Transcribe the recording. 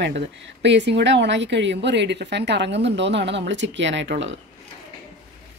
വേണ്ടത്. അപ്പോൾ AC കൂടെ ഓണാക്കി കഴിയുമ്പോൾ റേഡിയേറ്റർ ഫാൻ കറങ്ങുന്നുണ്ടോ എന്നാണ് നമ്മൾ ചെക്ക് ചെയ്യാനായിട്ടുള്ളത്.